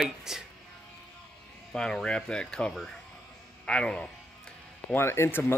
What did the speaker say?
Vinyl wrap that cover. I don't know. I want to